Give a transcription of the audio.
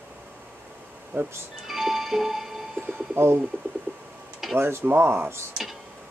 Oops. Oh, what is moss?